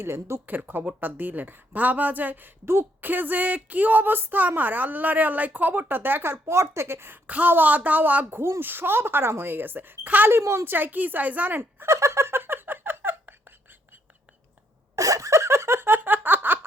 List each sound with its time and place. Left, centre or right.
0.0 s speech: right
0.4 s speech: right
7.3 s a woman's voice: right
8.4 s speech: right
10.2 s speech: right
10.7 s speech: right
11.9 s giggle: right
12.4 s a sound: right
14.9 s giggle: right